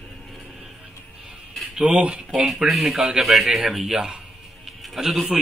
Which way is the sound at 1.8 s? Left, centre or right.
Right.